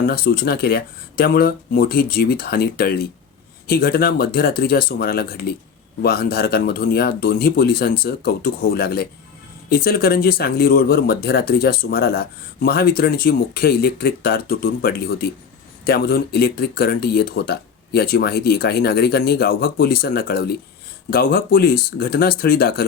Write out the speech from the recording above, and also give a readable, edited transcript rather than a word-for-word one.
सूचना केल्या, त्यामुळं मोठी जीवितहानी टळली. ही घटना मध्यरात्रीच्या सुमाराला घडली. वाहनधारकांमधून या दोन्ही पोलिसांचं कौतुक होऊ लागले. इचलकरंजी सांगली रोडवर मध्यरात्रीच्या सुमाराला महावितरणची मुख्य इलेक्ट्रिक तार तुटून पडली होती. त्यामधून इलेक्ट्रिक करंट येत होता. याची माहिती काही नागरिकांनी गावभाग पोलिसांना कळवली. गावभाग पोलीस घटनास्थळी दाखल.